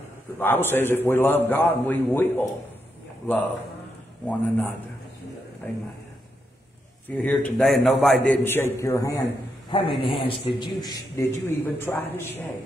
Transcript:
The Bible says if we love God, we will love one another. Amen. If you're here today and nobody didn't shake your hand, how many hands did you even try to shake?